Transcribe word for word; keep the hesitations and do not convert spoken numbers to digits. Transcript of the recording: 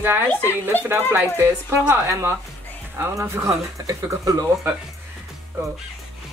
Guys, so you lift it up like this. Put her, Emma. I don't know if it's gonna if it's gonna lower. Go.